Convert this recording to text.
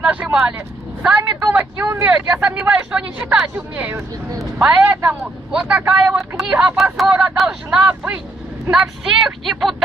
Нажимали. Сами думать не умеют. Я сомневаюсь, что они читать умеют. Поэтому вот такая вот книга позора должна быть на всех депутатов.